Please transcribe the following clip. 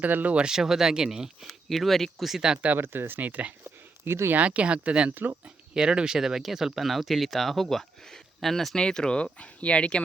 ತೋಟದಲ್ಲೂ ವರ್ಷ ಹೋದಾಗೇ ಇಳುವರಿ ಕುಸಿತ ಆಗ್ತಾ ಬರ್ತದೆ ಸ್ನೇಹಿತರೆ. ಇದು ಯಾಕೆ ಆಗ್ತದೆ ಅಂತಲೂ ಎರಡು ವಿಷಯದ ಬಗ್ಗೆ ಸ್ವಲ್ಪ ನಾವು ತಿಳಿತಾ ಹೋಗುವ. ನನ್ನ ಸ್ನೇಹಿತರು ಈ ಅಡಿಕೆ.